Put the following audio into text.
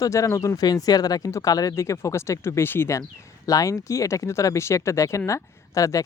তো যারা নতুন ফেন্সিয়ার তারা কিন্তু কালারের দিকে ফোকাসটা একটু বেশি দেন, লাইন কি এটা কিন্তু তারা বেশি একটা দেখেন না, তারা দেখেন।